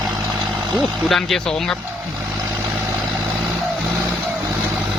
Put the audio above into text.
โอ้ดูดันเกียร์2ครับ